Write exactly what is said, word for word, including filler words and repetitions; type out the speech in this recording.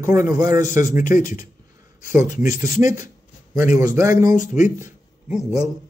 Coronavirus has mutated, thought Mister Smith when he was diagnosed with, well,